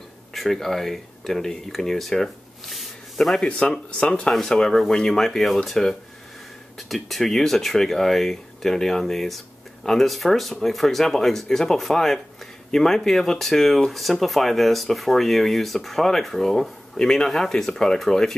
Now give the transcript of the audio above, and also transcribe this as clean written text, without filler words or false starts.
Trig identity you can use here. There might be sometimes, however, when you might be able to use a trig identity on these. On this first, like for example, example 5, you might be able to simplify this before you use the product rule. You may not have to use the product rule. If